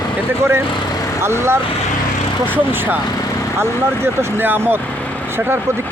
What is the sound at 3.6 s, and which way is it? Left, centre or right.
Speech, right.